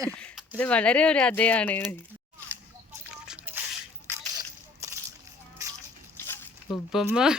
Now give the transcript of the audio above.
ഇത് വളരെ ഒരു അതയാണ്. ഉപ്പമ്മ.